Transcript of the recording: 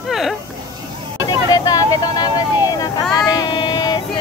来てくれたベトナム人の方です。